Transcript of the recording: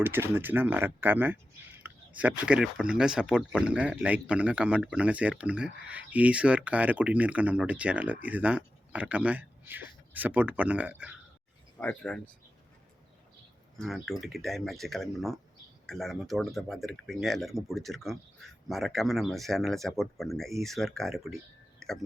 பிடிச்சிருந்துச்சுன்னா மறக்காமல் சப்ஸ்கிரைப் பண்ணுங்கள், சப்போர்ட் பண்ணுங்கள், லைக் பண்ணுங்கள், கமெண்ட் பண்ணுங்கள், ஷேர் பண்ணுங்கள். ஈஸ்வர் காரைக்குடின்னு இருக்கும் நம்மளோட சேனல் இதுதான். மறக்காமல் சப்போர்ட் பண்ணுங்கள். ஹாய் ஃப்ரெண்ட்ஸ், டியூட்டிக்கு டைம் ஆச்சு, கிளம்பணும். எல்லோரும் நம்ம தோட்டத்தை பார்த்துருப்பீங்க, எல்லாருக்கும் பிடிச்சிருக்கும். மறக்காமல் நம்ம சேனலை சப்போர்ட் பண்ணுங்கள். ஈஸ்வர் காரைக்குடி.